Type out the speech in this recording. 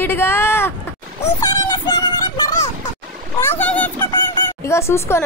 స్పీడ్గా. ఇగో చూసుకోను.